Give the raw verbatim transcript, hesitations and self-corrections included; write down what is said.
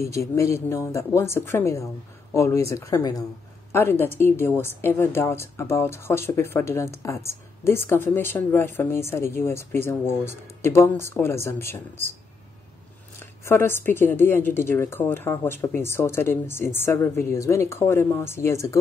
Deji made it known that once a criminal, always a criminal, adding that if there was ever doubt about Hushpuppi fraudulent acts, this confirmation right from inside the U S prison walls debunks all assumptions. Further speaking, Adeyanju Deji recalled how Hushpuppi insulted him in several videos when he called him out years ago.